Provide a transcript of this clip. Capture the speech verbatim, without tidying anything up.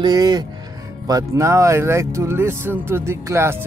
But now I like to listen to the classics.